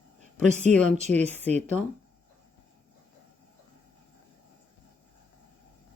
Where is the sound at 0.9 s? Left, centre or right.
Right.